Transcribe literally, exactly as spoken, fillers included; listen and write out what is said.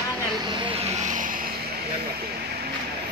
Nyari promosi.